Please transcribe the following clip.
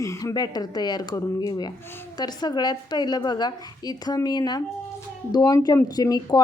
Batter तयार करून घेऊया. तर सगळ्यात पहिलं बघा, इथं मी ना 2 चमचे मी.